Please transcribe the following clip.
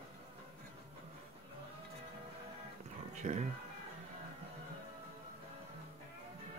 Okay.